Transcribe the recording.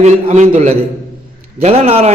அமைந்துள்ளது. ஜலநாராயண.